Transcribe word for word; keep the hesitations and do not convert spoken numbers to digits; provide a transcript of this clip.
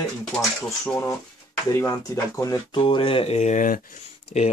In quanto sono derivanti dal connettore e, e.